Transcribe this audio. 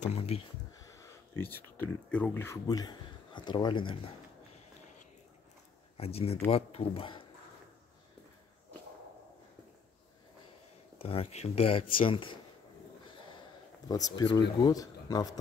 Автомобиль. Видите, тут иероглифы были. Оторвали, наверное. 1.2 турбо. Так, Hyundai Accent. 21 год. На